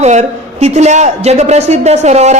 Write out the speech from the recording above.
तिथल्या जगप्रसिद्ध सरोवरा.